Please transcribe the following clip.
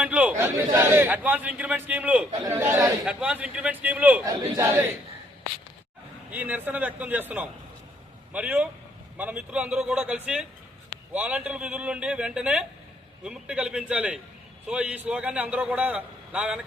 Advance increment స్కీమ్లు, advance increment స్కీమ్లు. ఈ నిరసన వ్యక్తం చేస్తున్నాం. మరియు మన మిత్రులందరూ కూడా కలిసి వాలంటీర్ల విధుల నుండి వెంటనే విముక్తి కల్పించాలి. సో ఈ స్లోగాన్ని అందరూ కూడా నా వెనక.